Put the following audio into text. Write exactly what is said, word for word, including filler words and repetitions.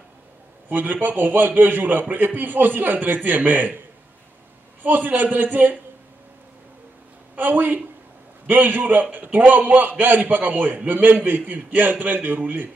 Faudrait pas qu'on voit deux jours après. Et puis il faut aussi l'entretien, mais il faut aussi l'entretien. Ah oui. Deux jours, trois mois, gari paka moya, le même véhicule qui est en train de rouler.